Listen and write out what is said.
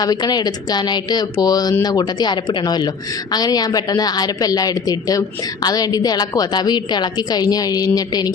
തവിക്കണ എടുക്കാനായിട്ട് പോകുന്ന കൂട്ടത്തിൽ അരപ്പിടണമല്ലോ. അങ്ങനെ ഞാൻ പെട്ടെന്ന് അരപ്പെല്ലാം എടുത്തിട്ട് അത് കഴിഞ്ഞിട്ട് ഇത് ഇളക്കുക. തവിയിട്ട് ഇളക്കി കഴിഞ്ഞിട്ട് എനിക്ക്.